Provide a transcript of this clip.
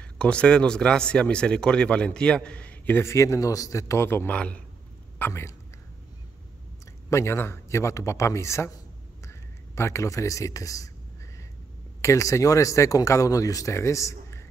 Concédenos gracia, misericordia y valentía, y defiéndenos de todo mal. Amén. Mañana lleva a tu papá a misa para que lo felicites. Que el Señor esté con cada uno de ustedes.